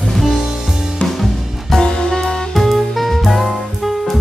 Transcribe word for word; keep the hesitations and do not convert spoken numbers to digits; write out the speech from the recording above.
(no speech)